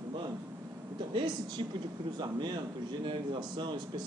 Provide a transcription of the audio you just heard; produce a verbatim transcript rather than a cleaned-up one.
Humanos? Então, esse tipo de cruzamento, generalização, especialização,